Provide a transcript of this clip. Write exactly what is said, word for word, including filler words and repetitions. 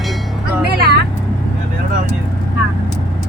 ಅಲ್ಲಿ ಮೇಲ. ಎರಡು ನೀರು. ಹಾ.